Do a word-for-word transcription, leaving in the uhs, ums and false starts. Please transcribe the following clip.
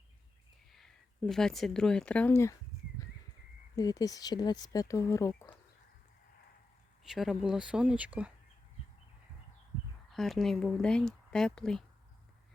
двадцять друге травня дві тисячі двадцять п'ятого року. Вчора було сонечко, гарний був день, теплий.